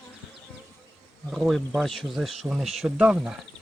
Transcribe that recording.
Рой, бачу, зайшов нещодавно.